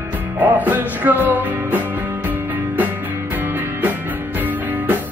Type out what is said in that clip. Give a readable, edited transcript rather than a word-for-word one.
All things go.